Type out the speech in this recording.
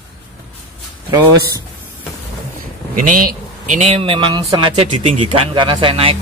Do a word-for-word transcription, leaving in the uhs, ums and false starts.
Terus ini ini memang sengaja ditinggikan karena saya naik.